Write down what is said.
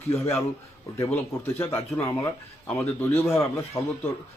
কীভাবে আরও ডেভেলপ করতে চায়, তার জন্য আমরা আমাদের দলীয়ভাবে আমরা সর্বত্র।